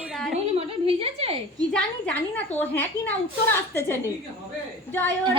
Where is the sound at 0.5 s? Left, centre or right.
Right.